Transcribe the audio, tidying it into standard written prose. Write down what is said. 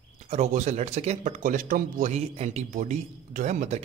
रोगों से लड़ सके, बट कोलेस्ट्रम वही एंटीबॉडी जो है मदर।